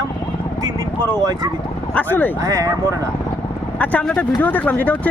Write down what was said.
3 দিন পরও হয় জীবিত। আসলে? হ্যাঁ, মরে না। আচ্ছা, আমরা একটা ভিডিও দেখলাম যেটা হচ্ছে।